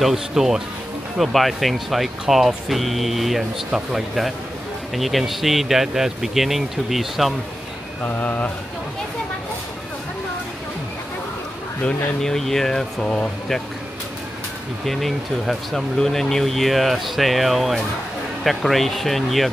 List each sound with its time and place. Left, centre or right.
0.0 s speech: centre
8.0 s speech: left
11.8 s speech: centre
14.9 s speech: centre